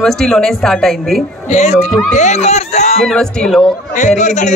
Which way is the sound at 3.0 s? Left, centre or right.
Centre.